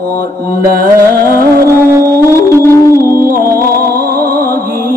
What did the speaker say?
نار الله.